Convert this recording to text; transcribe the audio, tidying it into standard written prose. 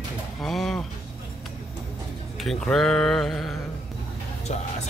아, 킹크랩. 자.